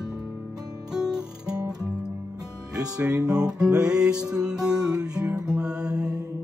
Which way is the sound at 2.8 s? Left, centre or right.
Centre.